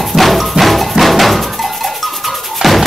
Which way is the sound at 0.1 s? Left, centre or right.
Centre.